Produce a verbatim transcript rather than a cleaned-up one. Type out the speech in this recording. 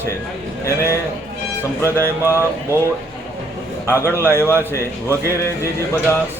છે, એને સંપ્રદાયમાં બહુ આગળ લાવ્યા છે વગેરે જે જે બધા.